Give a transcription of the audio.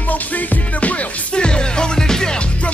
MOP, keeping it real, still holding it down. From